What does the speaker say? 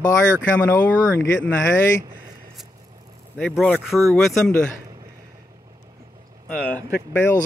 Buyer coming over and getting the hay. They brought a crew with them to pick bales.